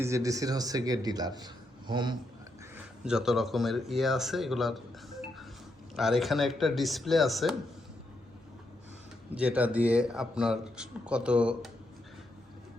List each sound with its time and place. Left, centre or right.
0.0 s speech: centre
3.0 s speech: centre
9.3 s speech: centre